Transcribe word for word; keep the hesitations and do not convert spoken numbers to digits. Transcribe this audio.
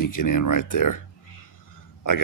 Sinking in right there. I got.